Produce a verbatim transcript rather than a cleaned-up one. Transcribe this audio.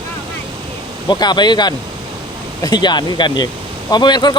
บ่กล้าไปคือกัน ย่านคือกันอีกอ๋อบ่แม่นคน